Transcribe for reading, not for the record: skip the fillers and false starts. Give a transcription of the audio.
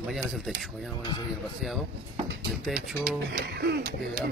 Mañana es el techo, mañana van a hacer el vaciado del techo.